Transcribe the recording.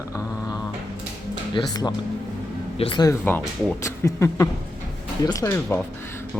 Ярославів вал, от. Ярославів вал.